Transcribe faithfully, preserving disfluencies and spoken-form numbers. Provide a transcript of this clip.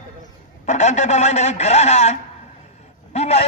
Pergantian pemain dari Graha Bima.